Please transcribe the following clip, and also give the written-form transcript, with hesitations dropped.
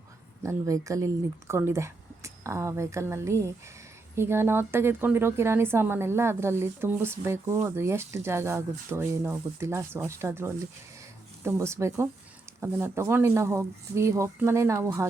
ನನ್ನ ವೆಹಿಕಲ್ ಇಲ್ಲಿ ನಿಂತ್ಕೊಂಡಿದೆ. ಆ ವೆಹಿಕಲ್ನಲ್ಲಿ ಈಗ ನಾವು ತೆಗೆದುಕೊಂಡಿರೋ ಕಿರಾಣಿ ಸಾಮಾನೆಲ್ಲ ಅದರಲ್ಲಿ ತುಂಬಿಸ್ಬೇಕು. ಅದು ಎಷ್ಟು ಜಾಗ ಆಗುತ್ತೋ ಏನೋ ಗೊತ್ತಿಲ್ಲ. ಸೊ ಅಷ್ಟಾದರೂ ಅಲ್ಲಿ ತುಂಬಿಸ್ಬೇಕು. ಅದನ್ನು ತೊಗೊಂಡು ಇನ್ನು ಹೋಗ್ತೀವಿ. ಹೋಗ್ತಾನೆ ನಾವು. ಹಾಗೆ.